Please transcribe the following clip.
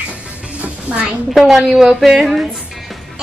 Mine. The one you opened?